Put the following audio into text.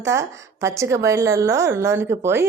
పచ్చిక బయళ్లలో లోనికి పోయి.